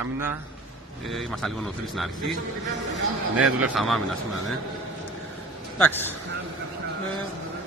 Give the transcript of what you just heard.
Άμυνα. Ήμασταν λίγο νοθροί στην αρχή. Ναι, δουλέψαμε άμυνα σήμερα, ναι. Εντάξει.